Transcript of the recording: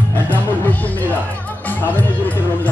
Ekramul Hossain Mridha.